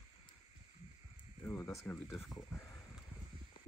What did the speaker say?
Ooh, that's gonna be difficult.